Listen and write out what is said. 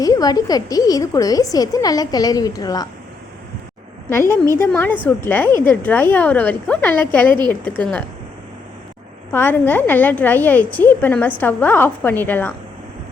வடிகட்டி இது கூடவே சேர்த்து நல்லா கிளறி விட்டுறலாம். நல்ல மிதமான சூட்டில் இது ட்ரை ஆகிற வரைக்கும் நல்லா கிளறி எடுத்துக்குங்க. பாருங்கள், நல்லா ட்ரை ஆயிடுச்சு. இப்போ நம்ம ஸ்டவ்வை ஆஃப் பண்ணிடலாம்.